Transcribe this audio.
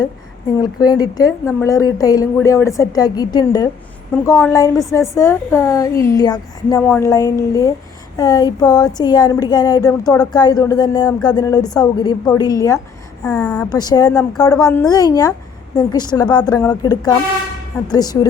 നിങ്ങൾക്ക് വേണ്ടിയിട്ട് നമ്മൾ റീറ്റെയിലും കൂടി അവിടെ സെറ്റാക്കിയിട്ടുണ്ട്. നമുക്ക് ഓൺലൈൻ ബിസിനസ് ഇല്ല. കാരണം ഓൺലൈനിൽ ഇപ്പോൾ ചെയ്യാനും പിടിക്കാനായിട്ട് നമുക്ക് തുടക്കമായതുകൊണ്ട് തന്നെ നമുക്ക് അതിനുള്ളൊരു സൗകര്യം ഇപ്പോൾ അവിടെ ഇല്ല. പക്ഷേ നമുക്കവിടെ വന്നു കഴിഞ്ഞാൽ നിങ്ങൾക്ക് ഇഷ്ടമുള്ള പാത്രങ്ങളൊക്കെ എടുക്കാം. തൃശ്ശൂർ.